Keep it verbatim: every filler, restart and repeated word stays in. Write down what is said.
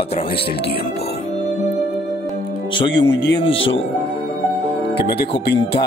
A través del tiempo. Soy un lienzo que me dejo pintar.